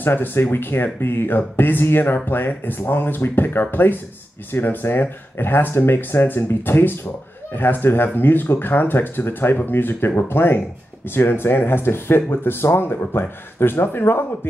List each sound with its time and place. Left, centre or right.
0.0 s speech: left